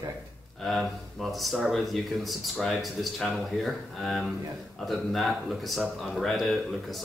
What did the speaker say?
Well, to start with, you can subscribe to this channel here. Other than that, look us up on Reddit, look us